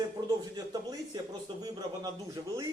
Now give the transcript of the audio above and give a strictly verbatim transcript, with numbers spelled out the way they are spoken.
Продовження таблиці, я просто вибрав, вона дуже велика.